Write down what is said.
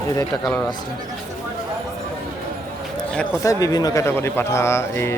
এটা একটা কালার আছে। এক কথায় বিভিন্ন ক্যাটাগরি পাঠা এই।